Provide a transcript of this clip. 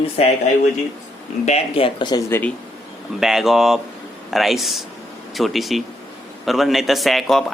Sack ऐवजी bag घ्या कशाची तरी, bag of rice छोटीशी, बरोबर? नाही तर सॅक ऑफ.